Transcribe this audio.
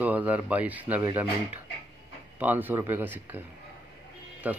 2022 Noida mint, 500 रुपये का सिक्का है।